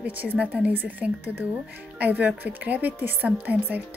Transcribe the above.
which is not an easy thing to do. I work with gravity, sometimes I